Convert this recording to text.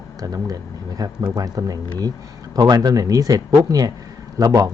กับน้ำเงินเห็นไหมครับมาวางตำแหน่งนี้ พอวางตำแหน่งนี้เสร็จปุ๊บเนี่ยเราบอก